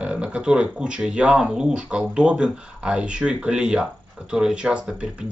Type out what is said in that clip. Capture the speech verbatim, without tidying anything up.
На которой куча ям, луж, колдобин, а еще и колея, которая часто перпендикулярна.